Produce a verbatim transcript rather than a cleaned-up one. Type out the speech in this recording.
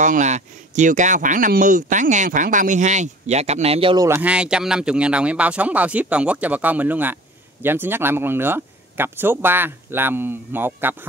Con là chiều cao khoảng năm mươi, tán ngang khoảng ba mươi hai. Dạ cặp này em giao lưu là hai trăm năm mươi ngàn đồng, em bao sống bao ship toàn quốc cho bà con mình luôn ạ. À. Dạ em xin nhắc lại một lần nữa, cặp số ba là một cặp.